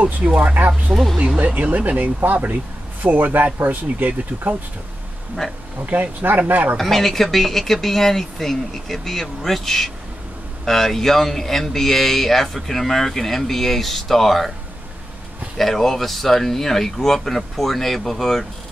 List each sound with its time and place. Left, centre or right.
0.0 s speech: right
5.9 s speech: right
6.8 s speech: centre
15.5 s speech: centre